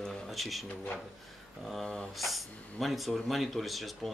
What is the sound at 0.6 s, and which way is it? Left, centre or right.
Speech, centre.